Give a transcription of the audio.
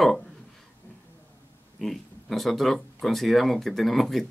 Y nosotros consideramos que tenemos que